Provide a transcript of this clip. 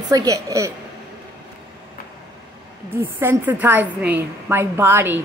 It's like it desensitized me, my body.